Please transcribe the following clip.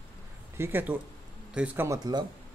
ठीक है, तो इसका मतलब।